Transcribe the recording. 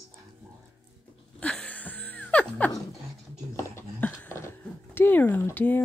Dear, oh dear.